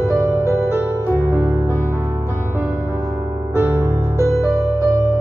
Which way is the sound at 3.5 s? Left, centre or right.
Right.